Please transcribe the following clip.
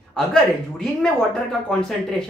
अगर यूरिन में वाटर का कॉन्सेंट्रेशन